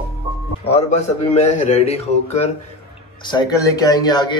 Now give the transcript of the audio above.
और बस अभी मैं रेडी होकर साइकिल लेके आएंगे आगे।